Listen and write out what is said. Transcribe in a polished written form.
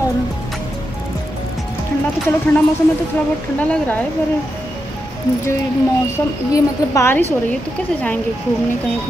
और ठंडा तो चलो ठंडा मौसम है तो थोड़ा बहुत ठंडा लग रहा है, पर जो मौसम ये मतलब बारिश हो रही है तो कैसे जाएंगे घूमने, कहीं।